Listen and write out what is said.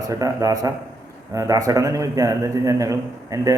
ദാസേട്ടൻ തന്നെ വിളിക്കുക. എന്താ വെച്ച് കഴിഞ്ഞാൽ ഞങ്ങളും എന്റെ.